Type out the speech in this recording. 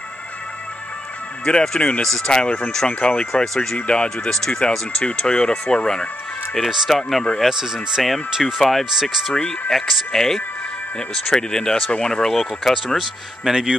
Good afternoon, this is Tyler from Troncalli Chrysler Jeep Dodge with this 2002 Toyota 4Runner. It is stock number S as in Sam 2563XA, and it was traded into us by one of our local customers. Many of you